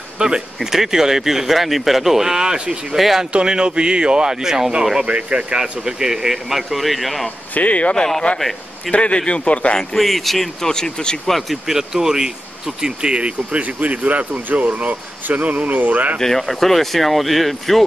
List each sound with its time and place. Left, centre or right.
0.2 s speech: right
0.6 s speech: centre
3.0 s speech: centre
3.3 s speech: right
5.0 s speech: right
5.6 s speech: centre
7.5 s speech: left
8.4 s a man's voice: centre
8.9 s speech: left
9.8 s speech: centre
10.7 s speech: centre
11.2 s speech: centre
11.6 s speech: centre; by 16.2 s right
16.2 s speech: centre